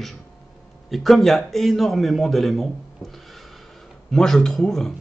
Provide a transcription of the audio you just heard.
Et comme il y a énormément d'éléments, moi je trouve.